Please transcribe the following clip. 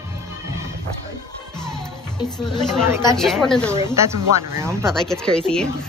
It's literally that's just one of the rooms. That's one room, but like it's crazy.